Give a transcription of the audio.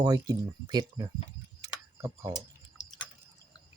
ค่อยกินเผ็ดนะ กับข้าว